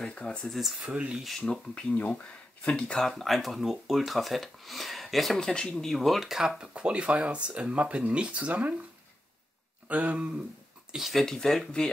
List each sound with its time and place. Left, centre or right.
0.1 s speech: left
0.5 s speech: centre
0.8 s speech: right
1.4 s speech: centre
1.8 s speech: left
2.7 s speech: centre
3.1 s speech: centre; by 8.7 s right
9.8 s speech: right
10.9 s speech: centre
11.2 s speech: centre